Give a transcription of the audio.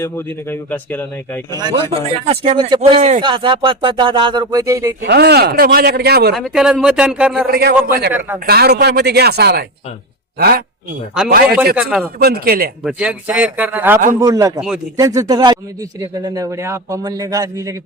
मोदीने काही विकास केला नाही, काय केला? कोण विकास केला नाही? पैसे 6-6, 5-5, 10-10 हजार रुपये द्यायले ते. इकडे माझ्याकडे घ्या बरं. आम्ही त्याला मतदान करणार, इकडे घ्या बरं माझ्याकडे. ओपन करणार. 10 रुपयामध्ये गॅस आलाय. हा? आम्ही ओपन करणार. बंद केल्या. जग जाहीर करणार. आपण बोलला का? मोदी. त्यांचं तर आम्ही दुसरीकडे नाही वडे. आपण म्हणले गाजविले की.